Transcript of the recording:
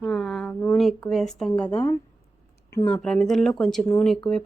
నూనె ఎక్కువ వేస్తాం కదా, మా ప్రమిదల్లో కొంచెం నూనె ఎక్కువే.